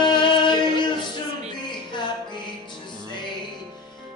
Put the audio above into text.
Used to be happy to say.